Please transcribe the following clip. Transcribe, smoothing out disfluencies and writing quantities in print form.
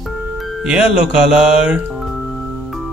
Yellow color.